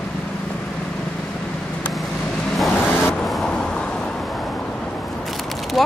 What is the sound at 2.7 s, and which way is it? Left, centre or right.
Vehicle, left.